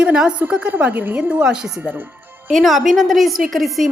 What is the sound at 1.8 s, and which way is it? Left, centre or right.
Speech, right.